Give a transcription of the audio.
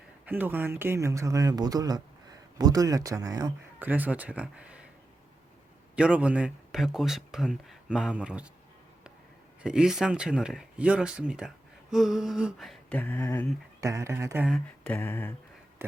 한동안 게임 영상을 못 올렸잖아요. 그래서 제가 여러분을 뵙고 싶은 마음으로 제 일상 채널을 열었습니다. 우, 딴, 따라다, 따.